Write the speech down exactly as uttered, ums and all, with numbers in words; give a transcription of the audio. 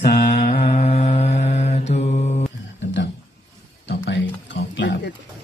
สาธุลำดับ ต่อไปขอกราบ